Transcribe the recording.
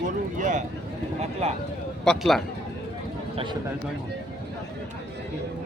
গরু ইয়া পাতলা। পাতলা। 410 মণ।